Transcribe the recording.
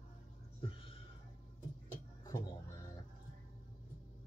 Come on, man.